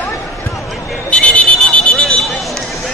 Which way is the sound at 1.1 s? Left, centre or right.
Centre.